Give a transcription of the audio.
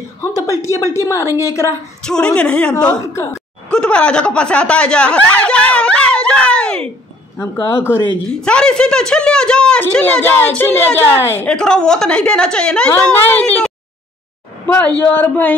हम तो बल्टिए बल्टिए मारेंगे एकरा, छोड़ेंगे नहीं हम तो। कुतुबा राजा को पास हटाया जाए, हटाया जाए, हटाया जाए। हम क्या करें जी? सारी सीटें छीन लिया जाए, छीन लिया जाए, छीन लिया जाए। एकरो वोट नहीं देना चाहिए, नहीं हाँ, नहीं। भाई और भाई।